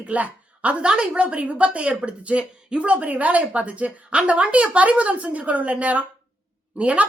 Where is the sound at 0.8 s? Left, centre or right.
Right.